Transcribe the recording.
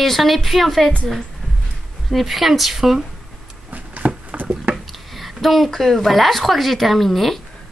Et j'en ai plus en fait. Je n'ai plus qu'un petit fond. Donc voilà, je crois que j'ai terminé.